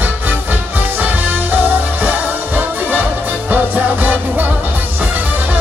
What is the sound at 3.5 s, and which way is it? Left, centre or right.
Music, right.